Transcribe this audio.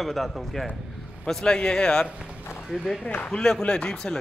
बताता हूँ क्या है मसला। ये है यार, ये देख रहे हैं खुले खुले अजीब से।